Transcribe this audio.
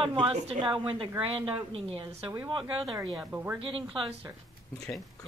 Wants to know when the grand opening is, so we won't go there yet, but we're getting closer. Okay.